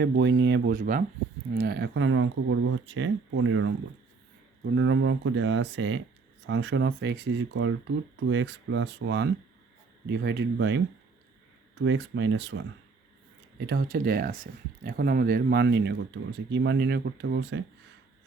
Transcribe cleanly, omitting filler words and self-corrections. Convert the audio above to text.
বই নিয়ে বসবা। এখন আমরা অঙ্ক করব হচ্ছে 15 নম্বর। 15 নম্বর অঙ্ক দেওয়া আছে function of x is equal to 2x plus 1 divided by 2x minus 1। এটা হচ্ছে দেয়া আছে। এখন আমাদের মান নির্ণয় করতে বলছে। কী মান নির্ণয় করতে বলছে?